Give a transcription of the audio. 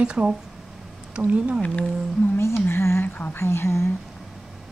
ไม่ครบ ตรงนี้หน่อยนึง มองไม่เห็นฮะ ขออภัยฮะ